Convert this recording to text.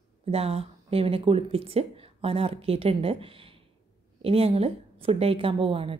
ഇതാ ബേബിനെ കുളിപ്പിച്ച് അവനെ ഉറക്കിയിട്ടുണ്ട്. ഇനി ഞങ്ങൾ ഫുഡ് കഴിക്കാൻ പോവുകയാണ്.